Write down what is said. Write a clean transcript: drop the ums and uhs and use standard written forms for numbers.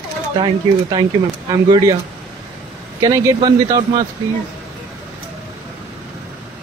Thank you, ma'am. I'm good, yeah. Can I get one without mask, please?